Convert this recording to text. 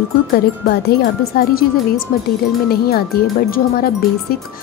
बिल्कुल करेक्ट बात है, यहाँ पे सारी चीज़ें वेस्ट मटेरियल में नहीं आती है, बट जो हमारा बेसिक